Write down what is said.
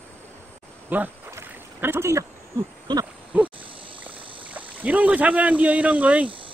와, 나는 정생이다. 이런 거 잡아야 한디요, 이런 거.